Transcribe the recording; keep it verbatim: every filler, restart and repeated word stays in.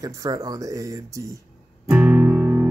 Fret on the A and D.